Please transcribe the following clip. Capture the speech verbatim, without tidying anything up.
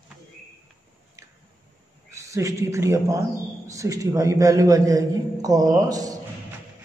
Sixty three upon sixty five value आ जाएगी cos.